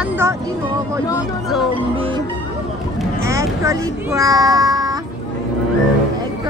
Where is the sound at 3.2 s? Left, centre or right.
Centre.